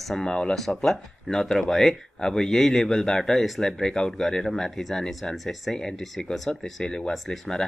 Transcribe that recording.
सम्म आउन सक्ला, नत्र भए अब यही लेभलबाट यसलाई ब्रेकआउट गरेर माथि जाने चान्सेस चाहिँ एनटिसीको छ। त्यसैले वाच लिस्टमा।